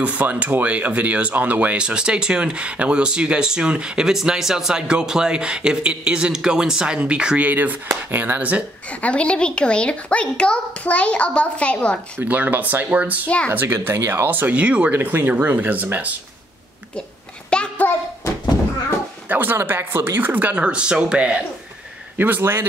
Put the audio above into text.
Fun toy videos on the way, so stay tuned, and we will see you guys soon. If it's nice outside, go play. If it isn't, go inside and be creative. And that is it. I'm gonna be creative. Wait, go play about sight words. We learn about sight words? Yeah. That's a good thing. Yeah. Also, you are gonna clean your room because it's a mess. Backflip. That was not a backflip, but you could have gotten hurt so bad. You just landed.